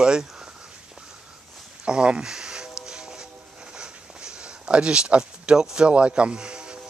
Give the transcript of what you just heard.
I don't feel like I'm